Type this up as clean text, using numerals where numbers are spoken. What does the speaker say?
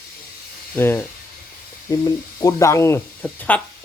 เนี่ย นี่มันโกดังชัดๆ